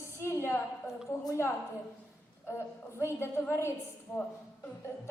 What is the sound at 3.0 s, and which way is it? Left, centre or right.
Music, left.